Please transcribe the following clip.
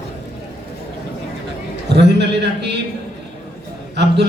Rahim Ali Rakib, Abdul.